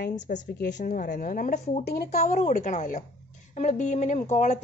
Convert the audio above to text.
Specification എന്ന് പറയുന്നത് നമ്മുടെ ഫൂട്ടിങ്ങിന് കവർ കൊടുക്കണമല്ലോ. നമ്മൾ ബീമിനും കോളത്തിനും.